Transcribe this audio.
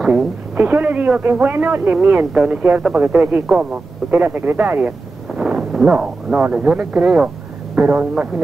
Sí. Si yo le digo que es bueno, le miento, ¿no es cierto? Porque usted va a decir, ¿cómo? Usted es la secretaria. No, no, yo le creo, pero imagínese.